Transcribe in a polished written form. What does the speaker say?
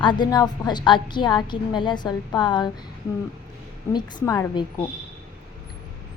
ಅದನ್ನು ಅಕ್ಕಿ ಹಾಕಿದ ಮೇಲೆ ಸ್ವಲ್ಪ ಮಿಕ್ಸ್ ಮಾಡಬೇಕು.